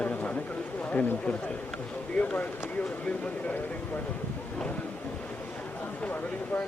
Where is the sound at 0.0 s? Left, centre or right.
Left.